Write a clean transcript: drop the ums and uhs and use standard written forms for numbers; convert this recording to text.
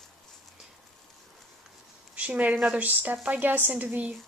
She made another step, I guess, into the